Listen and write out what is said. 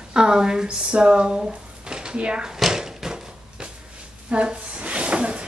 So yeah, that's